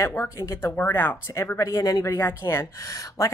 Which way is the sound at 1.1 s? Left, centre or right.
Left.